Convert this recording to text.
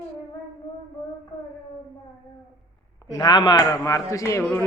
ના મારતું છે એવું.